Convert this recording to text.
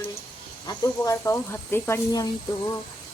এত উপকার পাবো ভাবতেই পারিনি আমি, তবুও।